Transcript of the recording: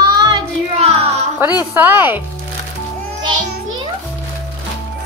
Audra. What do you say? Thank you.